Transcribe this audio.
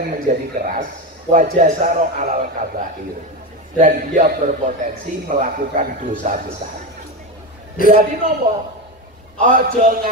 Menjadi keras, wajasaro alal kabair, dan dia berpotensi melakukan dosa besar. Berarti nopo? Ojo.